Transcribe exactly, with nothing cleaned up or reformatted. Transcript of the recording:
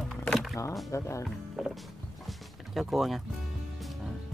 Đó, rất ra chó cua nha. Đó.